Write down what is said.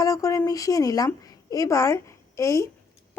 ভালো করে মিশিয়ে নিলাম। এবার এই